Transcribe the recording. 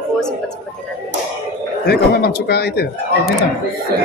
Aku sempet-sempetin aja. Jadi kamu memang suka itu ya, badminton?